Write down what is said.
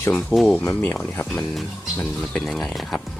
ชมพู่มะเหมี่ยวนี่ครับมันเป็นยังไงนะครับ